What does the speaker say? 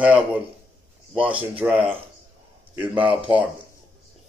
Have a wash and dry in my apartment.